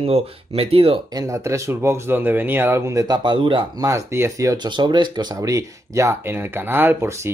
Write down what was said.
Tengo metido en la Treasure Box donde venía el álbum de tapa dura más 18 sobres que os abrí ya en el canal por si